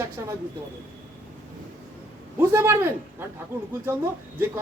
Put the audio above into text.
Action হয় বুঝতে পারবেন, বুঝতে পারবেন। কারণ ঠাকুর অনুকূলচন্দ্র যে